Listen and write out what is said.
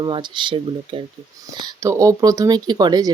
আছে সেগুলোকে আর কি। তো ও প্রথমে কি করে যে।